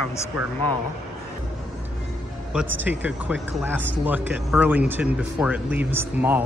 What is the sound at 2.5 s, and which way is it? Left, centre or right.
Speech, centre.